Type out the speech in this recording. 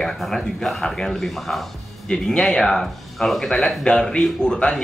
Ya, karena juga harganya lebih mahal. Jadinya ya kalau kita lihat dari urutannya.